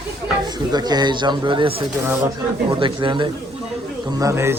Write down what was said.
Şuradaki heyecan böyleyse Cenab-ı Hak oradakilerini bunların heyecanı.